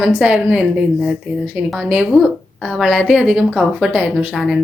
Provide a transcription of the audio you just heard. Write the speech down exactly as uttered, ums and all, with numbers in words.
ആയിരുന്നു എന്റെ ഇന്നലത്തേത്. പക്ഷെ എനിക്ക് നെവു വളരെയധികം കംഫർട്ടായിരുന്നു ഷാനൻ.